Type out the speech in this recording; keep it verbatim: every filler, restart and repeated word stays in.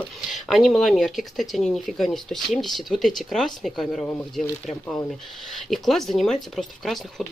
Они маломерки, кстати, они нифига не сто семьдесят. Вот эти красные, камера вам их делает прям алыми. Их класс занимается просто в красных футболках.